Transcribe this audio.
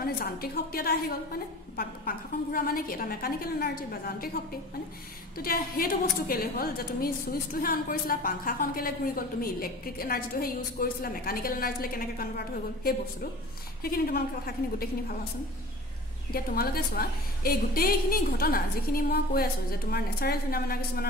মানে যান্ত্ৰিক শক্তি এটা আহি গ'ল, হয়নে? পাংখাখন ঘূৰা মানে কি? এটা মেকানিকেল এনাৰ্জি বা যান্ত্ৰিক শক্তি, হয়নে? তেতিয়া সেইটো বস্তু কেলৈ হ'ল যে তুমি চুইচটোহে অন কৰিছিলা, পাংখাখন কেলৈ ঘূৰি গ'ল? তুমি ইলেক্ট্ৰিক এনাৰ্জিটোহে ইউজ কৰিছিলা, মেকানিকেল এনাৰ্জিলৈ কেনেকৈ কনভাৰ্ট হৈ গ'ল সেই বস্তুটো? সেইখিনি তোমালোকে কথাখিনি গোটেইখিনি ভাবাচোন। এতিয়া তোমালোকে চোৱা, এই গোটেইখিনি ঘটনা যিখিনি মই কৈ আছোঁ যে তোমাৰ নেচাৰেল ফিনমিনা কিছুমানৰ।